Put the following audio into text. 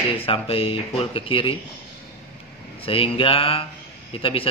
Sampai full ke kiri, sehingga kita bisa.